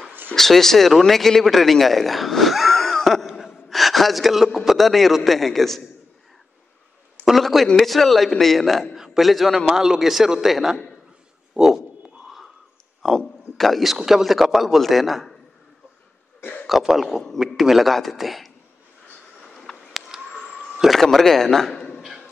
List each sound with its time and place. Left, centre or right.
0.4 s a man's voice: centre
3.3 s a sound: centre
4.6 s speech: centre
7.2 s speech: centre
8.9 s a sound: centre
9.3 s a man's voice: centre
11.6 s frog: right
13.6 s speech: centre
13.9 s speech: centre
16.8 s speech: centre
19.4 s a sound: centre
20.1 s a sound: centre
20.7 s a man's voice: centre